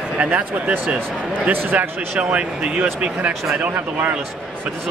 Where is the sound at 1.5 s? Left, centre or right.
Right.